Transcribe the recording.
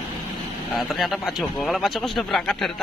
Nah, ternyata Pak Joko. Kalau Pak Joko sudah berangkat dari